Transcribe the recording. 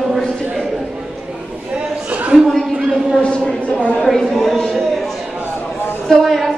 Today. We want to give you the first fruits of our praise and worship. So I ask.